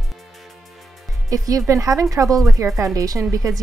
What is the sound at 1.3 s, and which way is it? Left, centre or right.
Speech, right.